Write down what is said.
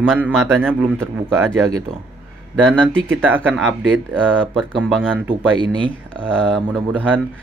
Cuman matanya belum terbuka aja gitu. Dan nanti kita akan update perkembangan tupai ini. Mudah-mudahan.